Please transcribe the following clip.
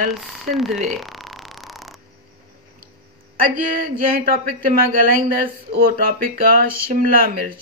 Sindh V. اڄ جنهن topic تي مان ڳالهائيندس اهو ٽاپڪ آ شملا مرچ.